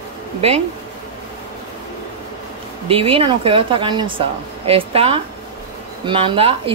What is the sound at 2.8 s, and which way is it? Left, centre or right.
A woman's voice, centre.